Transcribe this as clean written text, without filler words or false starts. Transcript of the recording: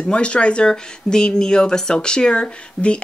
Moisturizer, the Neova Silk Sheer, the